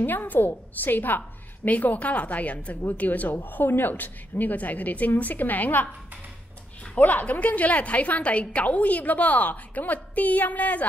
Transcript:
音符四拍，美國加拿大人就會叫佢做 whole note，咁呢個就係佢哋正式嘅名啦。好啦，咁跟住咧睇翻第9頁咯噃，咁個 D 音咧就。